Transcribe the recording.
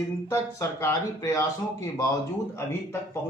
तक सरकारी प्रयासों के बावजूद अभी तक पहुंच।